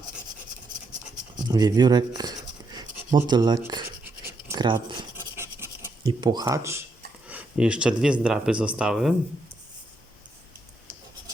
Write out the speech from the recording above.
Wiewiórek, motylek, krab i puchacz. I jeszcze dwie zdrapy zostały.